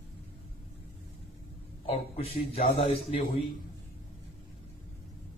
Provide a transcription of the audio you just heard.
और खुशी ज्यादा इसलिए हुई।